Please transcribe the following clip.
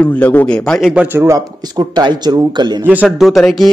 लगोगे भाई। एक बार जरूर आप इसको ट्राई जरूर कर लेना। ये शर्ट दो तरह की